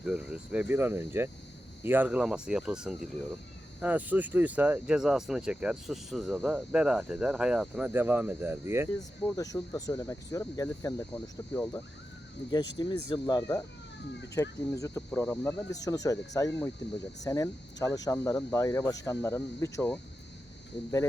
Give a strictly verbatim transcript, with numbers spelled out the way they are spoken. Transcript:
Görürüz ve bir an önce yargılaması yapılsın diliyorum. Ha, suçluysa cezasını çeker, suçsuzsa da beraat eder, hayatına devam eder diye. Biz burada şunu da söylemek istiyorum. Gelirken de konuştuk yolda. Geçtiğimiz yıllarda çektiğimiz YouTube programlarında biz şunu söyledik. Sayın Muhittin Böcek, senin çalışanların, daire başkanların birçoğu belediye